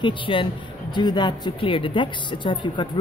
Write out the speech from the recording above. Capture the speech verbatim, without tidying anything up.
Kitchen, do that to clear the decks. So if you've got